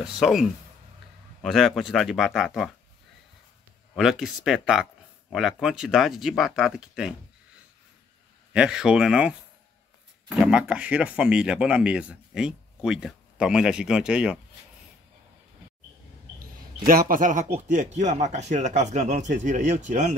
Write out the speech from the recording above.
Só um. Mas olha a quantidade de batata, ó. Olha que espetáculo. Olha a quantidade de batata que tem. É show, né não? E a macaxeira família, boa na mesa, hein? Cuida. Tamanho da gigante aí, ó. Zé, rapaziada, já cortei aqui, ó, a macaxeira da casa grandona que vocês viram aí, eu tirando,